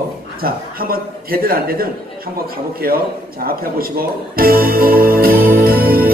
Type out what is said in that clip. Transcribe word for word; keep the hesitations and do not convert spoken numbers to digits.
자, 한번 되든 안 되든 한번 가볼게요. 자, 앞에 보시고.